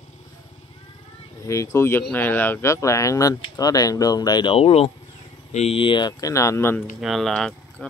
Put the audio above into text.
Thì khu vực này là rất là an ninh, có đèn đường đầy đủ luôn. Thì cái nền mình là có.